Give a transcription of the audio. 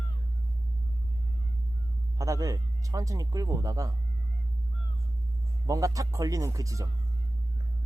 바닥을 천천히 끌고 오다가 뭔가 탁 걸리는 그 지점.